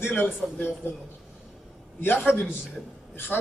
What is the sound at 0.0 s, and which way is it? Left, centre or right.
Speech, left.